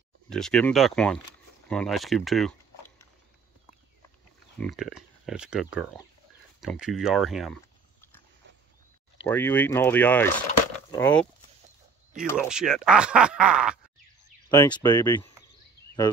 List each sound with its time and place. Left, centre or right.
0.3 s speech: centre
4.6 s speech: centre
9.3 s speech: centre
12.3 s speech: centre
14.5 s speech: centre